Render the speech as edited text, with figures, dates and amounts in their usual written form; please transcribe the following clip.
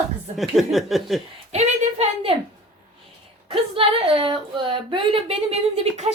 Kızım. Evet efendim. Kızları böyle benim evimde birkaç